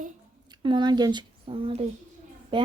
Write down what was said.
Ama onlar gerçek insanlar değil.